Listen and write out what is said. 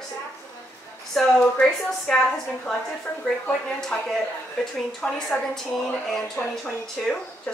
So gray seal scat has been collected from Great Point, Nantucket between 2017 and 2022, just